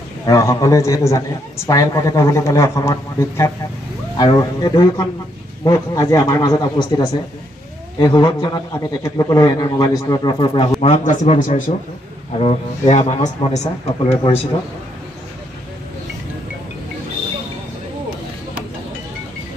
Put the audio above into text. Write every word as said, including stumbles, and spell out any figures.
আৰু সকলোৱে যিহেতু জানে, স্পাইৰেল পটেটো বুলি ক'লে অসমত বিখ্যাত, আৰু এই দুয়োখন মুখ আজি আমাৰ মাজত উপস্থিত আছে। এই শুভক্ষণত আমি তেখেতলোকলৈ N R mobile ষ্ট'ৰৰ তৰফৰ পৰা মৰম যাচিব বিচাৰিছোঁ। আৰু এয়া মানস মনীষা, সকলোৰে পৰিচিত।